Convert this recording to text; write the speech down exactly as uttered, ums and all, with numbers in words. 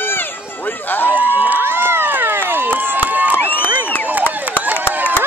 Three out. Nice. That's three.